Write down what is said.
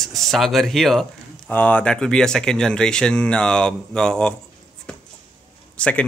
Sagar here. That will be a second generation of second.